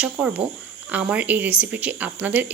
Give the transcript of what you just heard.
আশা করব আমার এই রেসিপিটি আপনাদের।